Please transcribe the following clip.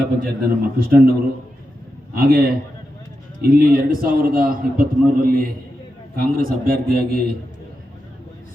ಪಂಚಾಯತ್ನ ನಮ್ಮ ಕೃಷ್ಣಣ್ಣವರು, ಹಾಗೆ ಇಲ್ಲಿ 2023ರಲ್ಲಿ ಕಾಂಗ್ರೆಸ್ ಅಭ್ಯರ್ಥಿಯಾಗಿ.